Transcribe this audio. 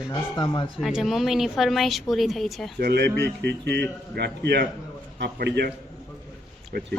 નાસ્તામાં છે. આજે મમ્મીની ફરમાઈશ પૂરી થઈ છે. જલેબી, ખીચી, ગાંઠિયા, ફાફડિયા, પછી.